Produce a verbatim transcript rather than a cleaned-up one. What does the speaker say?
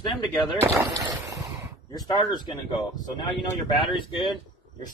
Them together, your starter's gonna go. So now you know your battery's good. Your